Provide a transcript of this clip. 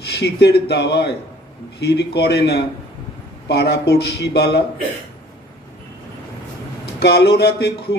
শীতের দাওয়ায় ভিড় করে না পাড়াপড়শিবালা। কালো রাতে ঘুম।